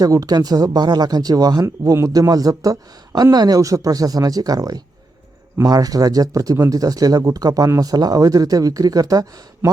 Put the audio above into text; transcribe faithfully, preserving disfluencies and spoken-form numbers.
गुटख्यांसह बारा लाखांचे वाहन व मुद्देमाल जप्त, अन्न आणि औषध प्रशासनाची कारवाई. महाराष्ट्र राज्यात प्रतिबंधित असलेला गुटखा, पान मसाला अवैधरित्या विक्री करता.